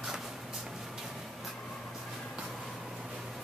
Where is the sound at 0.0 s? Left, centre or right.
Centre.